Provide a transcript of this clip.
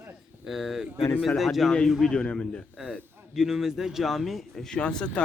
Yani Selahaddin Eyyubi döneminde. Evet, günümüzde cami şu an.